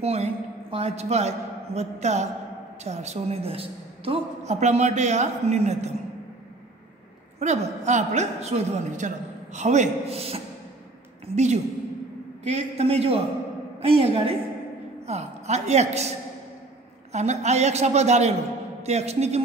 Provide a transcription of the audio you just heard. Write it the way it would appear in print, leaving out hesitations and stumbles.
0.5 Y વત્તા 410. તો આપણા માટે આ ન્યૂનતમ, બરાબર? આ આપણે શોધવાનું. ચલો, હવે બીજું કે તમે જુઓ, અહીં આગળ આ એક્સ, આને આ એક્સ આપણે ધારેલો, તો એક્સની કિંમત.